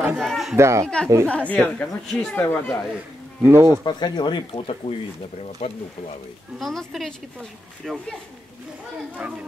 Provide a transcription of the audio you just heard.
Да. Не как у нас. Мелко, ну чистая вода. Ну, Подходил, рыбку вот такую видно, прямо по дну плавает. Но у нас в речке тоже.